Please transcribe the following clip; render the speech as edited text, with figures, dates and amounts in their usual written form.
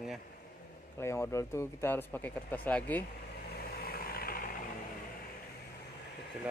Kalau yang odol itu kita harus pakai kertas lagi. Itulah.